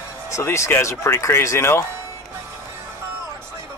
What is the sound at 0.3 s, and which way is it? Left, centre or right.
Speech, left.